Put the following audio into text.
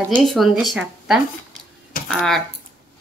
আজ সন্ধ্যে 7টা, আর।